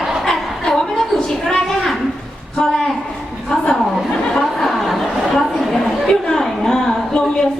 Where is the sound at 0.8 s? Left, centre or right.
Centre.